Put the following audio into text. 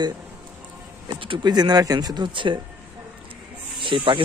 এতটুকুই জেনে রাখেন, শুধু হচ্ছে সেই।